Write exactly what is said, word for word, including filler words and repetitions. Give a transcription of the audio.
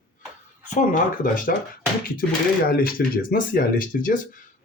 Sonra arkadaşlar bu kiti buraya yerleştireceğiz. Nasıl yerleştireceğiz?